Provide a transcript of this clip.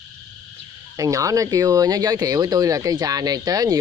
Thằng nhỏ nó kêu, nó giới thiệu với tôi là cây xà này tế nhiều.